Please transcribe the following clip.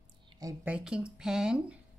A baking pan.